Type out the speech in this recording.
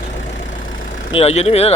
Mira, yeni mi.